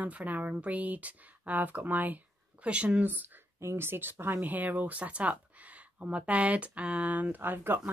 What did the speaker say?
For an hour and read. I've got my cushions, you can see just behind me here, all set up on my bed, and I've got my